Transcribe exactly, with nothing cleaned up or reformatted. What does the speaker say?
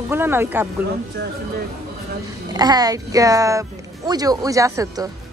গুলো না, ওই কাপগুলো। হ্যাঁ, ওই যে ওই যে আছে তো।